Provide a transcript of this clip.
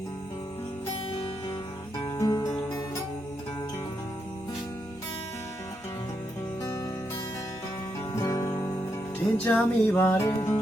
ထင်ကြမိပါတယ်။